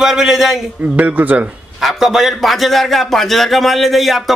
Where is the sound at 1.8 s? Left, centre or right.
Centre.